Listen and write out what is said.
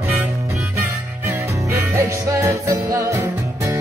Eine pechschwarze Frau.